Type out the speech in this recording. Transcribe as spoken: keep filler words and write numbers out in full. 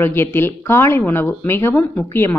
ஆரோக்கியத்தில் காலை உணவு மிகவும் முக்கியமான.